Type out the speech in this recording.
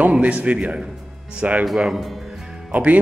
On this video. So I'll be